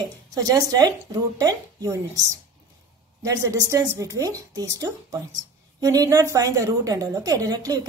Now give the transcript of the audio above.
So just write root 10 units. That's the distance between these 2 points. You need not find the root and all. Okay, directly you